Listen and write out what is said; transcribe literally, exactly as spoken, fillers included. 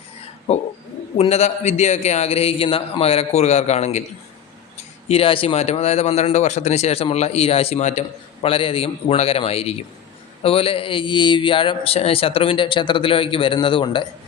ഉന്നത വിദ്യയൊക്കെ ആഗ്രഹിക്കുന്ന മകരക്കൂറുകാർക്കാണെങ്കിൽ ഈ രാശിമാറ്റം, അതായത് പന്ത്രണ്ട് വർഷത്തിന് ശേഷമുള്ള ഈ രാശിമാറ്റം വളരെയധികം ഗുണകരമായിരിക്കും. അതുപോലെ ഈ വ്യാഴം ശത്രുവിന്റെ ക്ഷേത്രത്തിലേക്ക് വരുന്നത് കൊണ്ട്.